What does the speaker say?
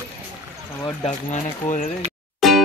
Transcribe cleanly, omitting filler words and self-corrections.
अब ढकमाने कोरेर।